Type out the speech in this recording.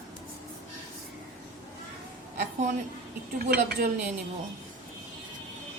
এখন একটু গোলাপ জল নিয়ে নিব।